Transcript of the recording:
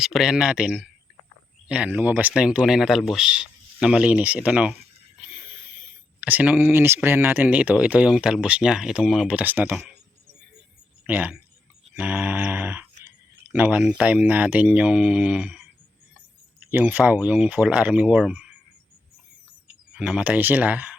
Sprayan natin. Ayan, lumabas na yung tunay na talbos na malinis. Ito na oh. Kasi nung inisprayan natin dito, ito yung talbos niya, itong mga butas na to. Ayan. Na one time natin yung FAW, yung fall army worm. Namatay sila.